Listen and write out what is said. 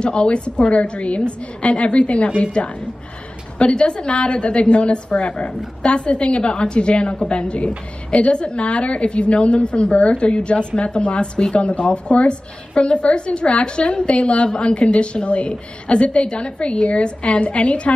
To always support our dreams and everything that we've done. But it doesn't matter that they've known us forever. That's the thing about Auntie Jay and Uncle Benji. It doesn't matter if you've known them from birth or you just met them last week on the golf course. From the first interaction, they love unconditionally, as if they've done it for years, and anytime